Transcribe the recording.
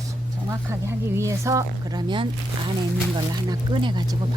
정확하게 하기 위해서 그러면 안에 있는 걸 하나 꺼내 가지고.